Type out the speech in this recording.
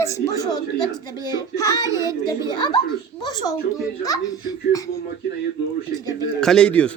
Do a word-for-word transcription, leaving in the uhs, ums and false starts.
Boş olduğunda gidebilir. Her yere gidebilir ama boş olduğunda Çünkü bu makineyi doğru şekilde Kaleyi diyorsun.